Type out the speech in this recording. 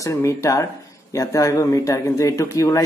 Metre, ইয়াতে আহিব metre, কিন্তু এইটো কি ওলাইছে?